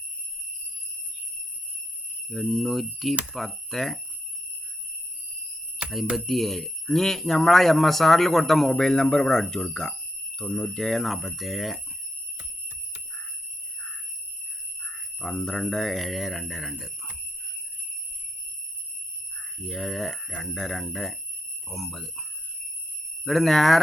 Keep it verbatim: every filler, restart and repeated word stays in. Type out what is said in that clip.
എണ്ണൂറ്റി പത്ത് അമ്പത്തി ഏഴ്. ഇനി നമ്മളെ എം എസ് ആറിൽ കൊടുത്ത മൊബൈൽ നമ്പർ ഇവിടെ അടിച്ചു കൊടുക്കുക. തൊണ്ണൂറ്റേഴ് നാൽപ്പത്തേഴ് പന്ത്രണ്ട് ഏഴ് രണ്ട് രണ്ട് ഏഴ് രണ്ട് രണ്ട് ഒമ്പത്. എന്നിട്ട് നേരെ.